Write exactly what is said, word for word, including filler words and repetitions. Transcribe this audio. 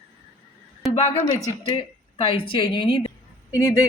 ഉൾഭാഗം വെച്ചിട്ട് തയ്ച്ച് കഴിഞ്ഞു. ഇനി ഇനി ഇത്.